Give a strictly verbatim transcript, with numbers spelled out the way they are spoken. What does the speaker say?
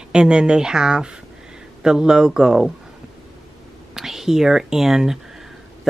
And then they have the logo here in